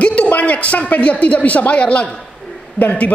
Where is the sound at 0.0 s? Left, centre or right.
Left.